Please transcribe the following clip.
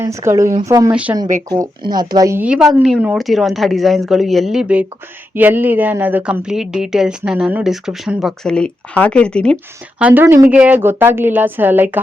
ಡಿಸೈನ್ಸ್ಗಳು information ಬೇಕು ಅಥವಾ ಇವಾಗ ನೀವು ನೋಡ್ತಿರುವಂಥ ಡಿಸೈನ್ಸ್ಗಳು ಎಲ್ಲಿ ಬೇಕು, ಎಲ್ಲಿದೆ ಅನ್ನೋದು ಕಂಪ್ಲೀಟ್ ಡೀಟೇಲ್ಸ್ನ ನಾನು ಡಿಸ್ಕ್ರಿಪ್ಷನ್ ಬಾಕ್ಸಲ್ಲಿ ಹಾಕಿರ್ತೀನಿ. ಅಂದರೂ ನಿಮಗೆ ಗೊತ್ತಾಗಲಿಲ್ಲ, ಲೈಕ್.